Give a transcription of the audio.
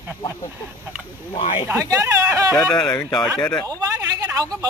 Trời chết rồi. Chết đó, đừng trò chết đó. Đủ má ngay cái đầu cái.